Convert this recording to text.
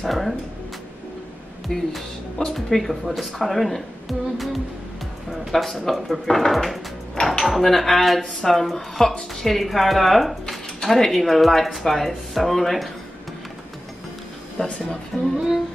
Is that right? Oosh. What's paprika for? Just colour, innit? Mm-hmm. Right, that's a lot of paprika. I'm going to add some hot chili powder. I don't even like spice, so I'm like, that's enough.